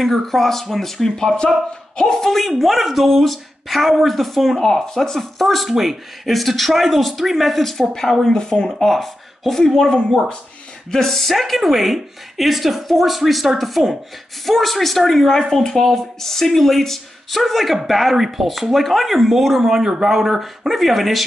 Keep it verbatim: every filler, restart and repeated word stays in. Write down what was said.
Finger across when the screen pops up. Hopefully one of those powers the phone off. So that's the first way, is to try those three methods for powering the phone off. Hopefully one of them works. The second way is to force restart the phone. Force restarting your iPhone twelve simulates sort of like a battery pulse. So like on your modem or on your router, whenever you have an issue,